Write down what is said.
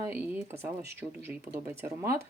і казала, що дуже їй подобається аромат.